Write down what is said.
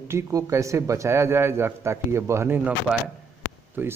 मिट्टी को कैसे बचाया जाए ताकि ये बहने न पाए, तो इस।